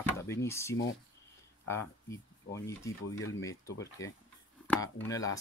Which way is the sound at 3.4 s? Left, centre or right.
Centre.